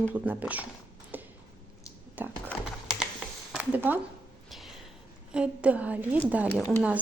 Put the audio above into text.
Тут напишу. Так, 2. Далі у нас.